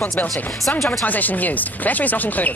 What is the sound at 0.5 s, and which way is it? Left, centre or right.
Speech, centre.